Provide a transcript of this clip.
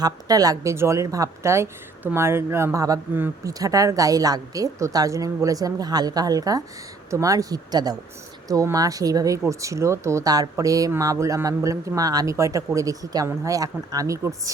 ভাপটা লাগবে, জলের ভাপটাই তোমার ভাপা পিঠাটার গায়ে লাগবে। তো তার জন্য আমি বলেছিলাম কি হালকা হালকা তোমার হিটটা দাও। তো মা সেইভাবেই করছিল। তো তারপরে আমি বললাম কি মা আমি কয়টা করে দেখি কেমন হয়। এখন আমি করছি।